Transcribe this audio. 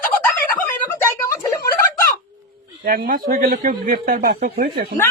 করতাম এরকম এরকম জায়গা আমার ছেলে মরে থাকতো। এক মাস হয়ে গেল, কেউ গ্রেপ্তার বা আটক হয়েছে এখন? না।